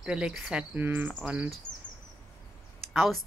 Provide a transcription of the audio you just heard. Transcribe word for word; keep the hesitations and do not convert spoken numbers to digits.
Billigfetten und aus.